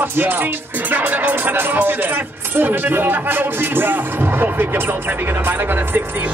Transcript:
Yeah. Now when I go to the last slice, all in the middle like an old TV. Don't think your flow's heavy in the mind, I got a 16.